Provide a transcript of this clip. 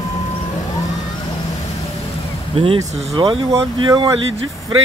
Vinícius, olha o avião ali de frente.